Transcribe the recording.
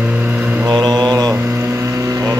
Voilà.